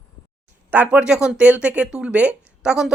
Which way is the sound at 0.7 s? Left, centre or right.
Centre.